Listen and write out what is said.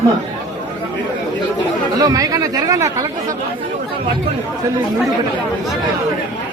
Hello mic అన్న జరగండి, collector sir.